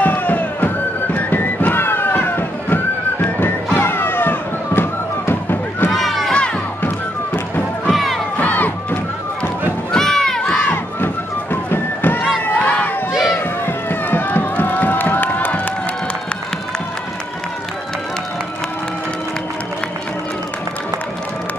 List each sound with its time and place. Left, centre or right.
0.0 s music: left
5.9 s a sound: centre
7.9 s crowd: centre
8.4 s crowd: left
9.9 s crowd: centre
11.7 s run: left
12.6 s crowd: left
13.1 s a sound: centre
13.7 s crowd: left